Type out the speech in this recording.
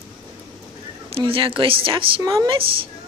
Is that good stuff, Mamas?